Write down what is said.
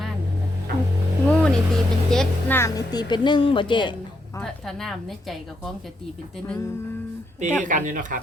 านนั่นล่ะ งูนี่ตีเป็น7น้ำนี่ตีเป็น1บ่เจ๊ แม่นถ้าน้ำในใจกับของจะตีเป็นแต่หนึ่ง ตีคือกันอยู่เนาะครับ